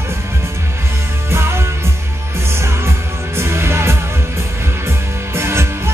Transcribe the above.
I need someone to love.